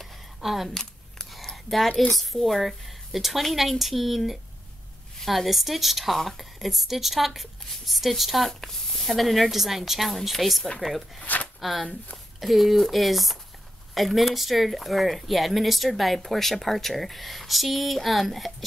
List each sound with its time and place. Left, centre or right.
0.0 s a sound: centre
2.0 s speech: centre
8.5 s speech: centre
11.3 s speech: left
11.6 s speech: centre